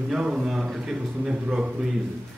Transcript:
Поміняло на таких основних дорогах проїзду.